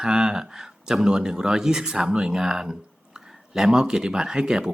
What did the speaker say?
5 จำนวน 123 หน่วยงาน และมอบเกียรติบัตรให้แก่บุ